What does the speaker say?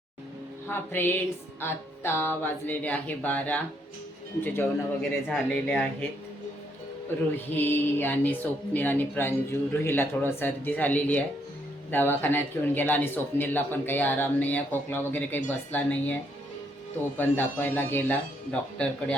हा फ्रेंड्स, आत्ता वाजलेले आहे 12. आमचे जेवण वगैरे झालेले आहेत. रुही आणि स्वप्नील आणि प्रांजू. रुहीला थोडं सर्दी झालेली आहे, दवाखान्यात घेऊन गेला आणि स्वप्नीलला पण काही आराम नाही आहे, खोकला वगैरे काही बसला नाही आहे, तो पण दाखवायला गेला डॉक्टरकडे.